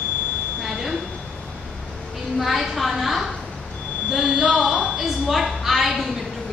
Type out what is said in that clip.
Madam, in my thana, the law is what I deem it to be.